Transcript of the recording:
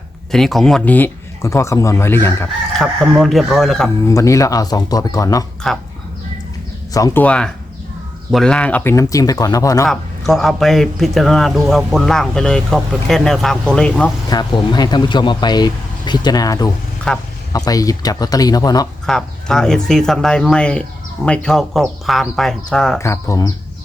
ทีนี้ของงวดนี้คุณพ่อคำนวณไว้หรือยังครับ ครับคำนวณเรียบร้อยแล้วครับ วันนี้เราเอาสองตัวไปก่อนเนาะ ครับ สองตัวบนล่างเอาเป็นน้ำจิ้มไปก่อนเนาะพ่อเนาะ ครับ ก็เอาไปพิจารณาดูเอาบนล่างไปเลย ก็เป็นแค่แนวทางตัวเลขเนาะ ครับผมให้ท่านผู้ชมเอาไปพิจารณาดู ครับ เอาไปหยิบจับลอตเตอรี่เนาะพ่อเนาะ ครับ ถ้า FC ท่านใดไม่ชอบก็ผ่านไป ถ้า ครับผม